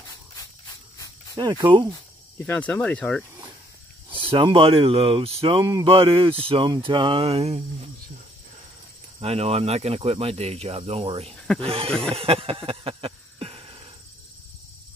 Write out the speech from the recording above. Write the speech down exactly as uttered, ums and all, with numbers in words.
Kinda cool. You found somebody's heart. Somebody loves somebody sometimes. I know, I'm not gonna quit my day job, don't worry.